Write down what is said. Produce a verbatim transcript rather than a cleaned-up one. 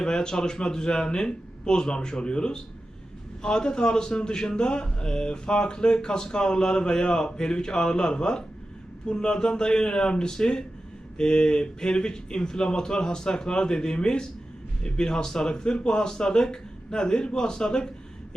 Veya çalışma düzenini bozmamış oluyoruz. Adet ağrısının dışında e, farklı kasık ağrıları veya pelvik ağrılar var. Bunlardan da en önemlisi e, pelvik inflamatuar hastalıkları dediğimiz bir hastalıktır. Bu hastalık nedir? Bu hastalık